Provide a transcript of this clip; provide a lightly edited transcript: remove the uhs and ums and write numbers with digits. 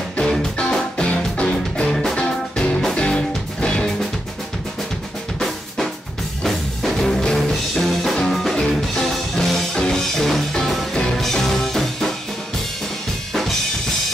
(no speech)